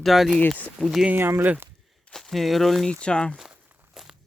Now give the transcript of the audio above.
Dali jest spółdzielnia rolnicza.